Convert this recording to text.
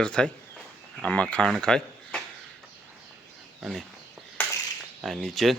થાય, આમાં ખાણ ખાય અને આ નીચે.